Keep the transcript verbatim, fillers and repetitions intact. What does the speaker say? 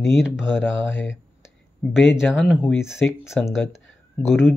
नीर बह रहा है। बेजान हुई सिख संगत गुरु।